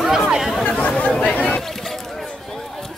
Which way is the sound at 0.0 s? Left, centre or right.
Centre.